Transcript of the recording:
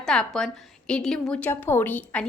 आता आपण इडलिंबूच्या फोडी आणि